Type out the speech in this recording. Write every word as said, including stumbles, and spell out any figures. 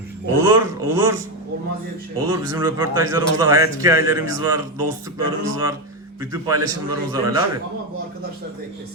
Olur, olur. Olmaz diye bir şey yok. Olur, bizim röportajlarımızda hayat hikayelerimiz var, dostluklarımız var, bütün paylaşımlarımız var Ali abi. Ama bu arkadaşlar da eklesin.